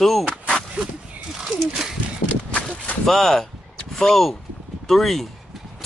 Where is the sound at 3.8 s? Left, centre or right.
Centre.